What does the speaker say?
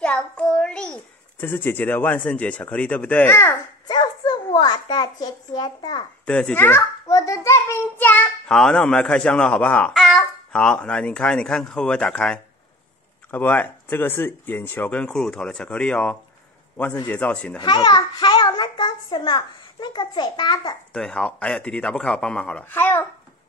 巧克力。这是姐姐的万圣节巧克力，对不对？嗯，这是我的，姐姐的。对，姐姐的。然后我的在冰箱。好，那我们来开箱了，好不好？好。好，来，你开，你看会不会打开？会不会？这个是眼球跟骷髅头的巧克力哦，万圣节造型的，很特别。还有那个什么，那个嘴巴的。对，好，哎呀，弟弟打不开，我帮忙好了。还有。